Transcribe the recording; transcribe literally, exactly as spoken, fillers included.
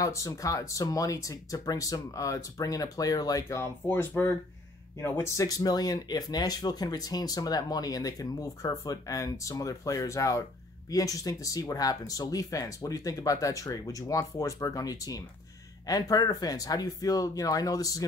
Out some some money to, to bring some uh, to bring in a player like um, Forsberg, you know, with six million dollars, if Nashville can retain some of that money and they can move Kerfoot and some other players out, be interesting to see what happens. So Leaf fans, what do you think about that trade? Would you want Forsberg on your team? And Predator fans, how do you feel? You know, I know this is gonna